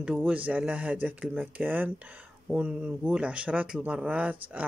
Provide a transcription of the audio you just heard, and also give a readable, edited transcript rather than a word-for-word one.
ندوز على هذاك المكان ونقول عشرات المرات.